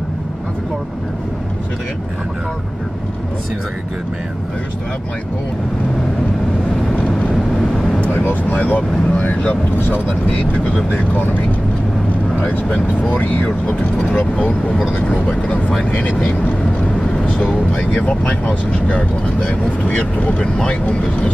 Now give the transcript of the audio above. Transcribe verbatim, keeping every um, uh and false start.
I'm a carpenter. Say it again? I'm a And, uh, carpenter. Seems like a good man. I used to have my own. I lost my job, my job two thousand eight because of the economy. I spent four years looking for job all over the globe. I couldn't find anything. So I gave up my house in Chicago and I moved to here to open my own business.